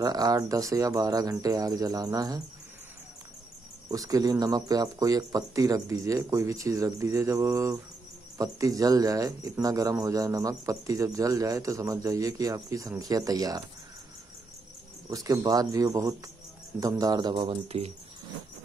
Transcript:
8, 10 या 12 घंटे आग जलाना है। उसके लिए नमक पे आप कोई एक पत्ती रख दीजिए, कोई भी चीज़ रख दीजिए। जब पत्ती जल जाए, इतना गर्म हो जाए नमक, पत्ती जब जल जाए तो समझ जाइए कि आपकी संखिया तैयार। उसके बाद भी वो बहुत दमदार दवा बनती है।